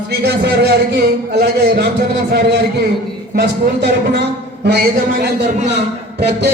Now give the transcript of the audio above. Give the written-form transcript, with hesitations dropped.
Srikanth sir గారికి అలాగే Ramachandran sir గారికి మా స్కూల్ తరఫున, మా యాజమాన్యం తరఫున ప్రత్యేక.